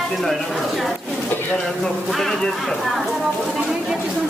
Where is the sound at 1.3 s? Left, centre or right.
Left.